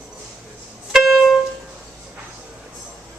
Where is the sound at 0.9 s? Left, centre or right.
Centre.